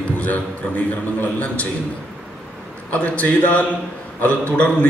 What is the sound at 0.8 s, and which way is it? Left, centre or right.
Speech, left.